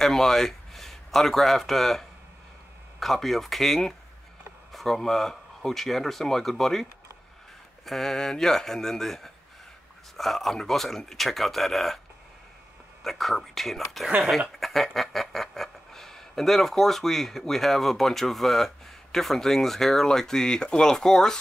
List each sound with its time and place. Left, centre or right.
0.0 s a man's voice: centre
13.0 s speech: centre